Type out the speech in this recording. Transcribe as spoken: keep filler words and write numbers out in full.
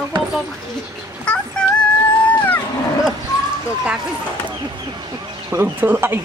បងបង កូកា ធ្វើអី?